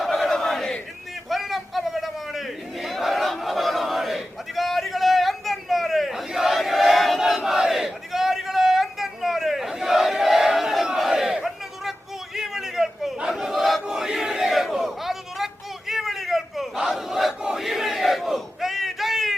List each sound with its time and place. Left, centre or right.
0.0 s battle cry: centre